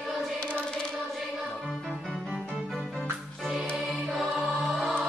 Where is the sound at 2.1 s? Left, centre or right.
Centre.